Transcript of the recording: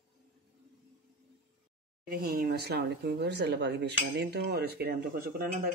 रहीम। अस्सलाम वालेकुम व्यूअर्स, अल्लाह पाक की बेशुमार नेमतों और उसकी रहमतों का शुक्राना अदा।